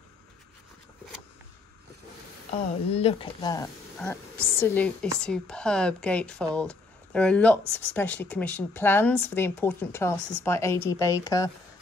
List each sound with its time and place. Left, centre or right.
2.9 s speech: centre